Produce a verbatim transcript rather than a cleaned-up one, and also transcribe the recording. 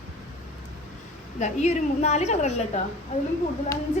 ഇതാ ഈ ഒരു മൂ- നാല് കളറല്ല കേട്ടോ, അതിലും കൂടുതൽ അഞ്ച്.